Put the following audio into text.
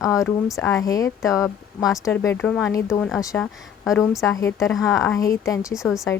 Rooms आहेत, master bedroom आणि दोन अशा रूम्स आहेत. तर हा आहे त्यांची सोसायटी.